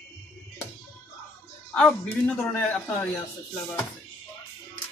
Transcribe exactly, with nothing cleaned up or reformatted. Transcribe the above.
আর বিভিন্ন ধরনের আপনার ইয়ে আছে, ফ্লেভার আছে।